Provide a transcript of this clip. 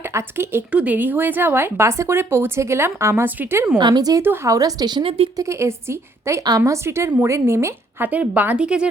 আজকে একটু দেরি হয়ে যাওয়ায় বাসে করে পৌঁছে গেলাম আমহার্স্ট স্ট্রিটের মোড়। আমি যেহেতু হাওড়া স্টেশনের দিক থেকে এসেছি, তাই আমহার্স্ট স্ট্রিটের মোড়ে নেমে হাতের বাঁ দিকে যে